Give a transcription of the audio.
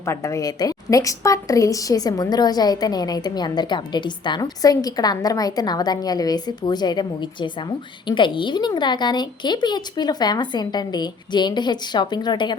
పడ్డవి అయితే. Next part release చేసే ముందు రోజు అయితే నేనైతే మీ అందరికీ అప్డేట్ ఇస్తాను. సో ఇంక ఇక్కడ అందరం అయితే నవధాన్యాలు వేసి పూజ అయితే ముగిచ్చేసాము. ఇంకా ఈవినింగ్ రాగానే KPHBలో ఫేమస్ ఏంటండి, JNTUH shopping రోడే కదా.